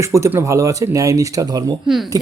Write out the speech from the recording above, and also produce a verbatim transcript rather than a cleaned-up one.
বৃহস্পতি আপনার ভালো আছে, ন্যায়, নিষ্ঠা, ধর্ম। ঠিক।